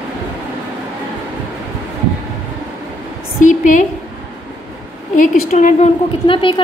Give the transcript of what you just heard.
सी पे एक इंस्टॉलमेंट में उनको कितना पे।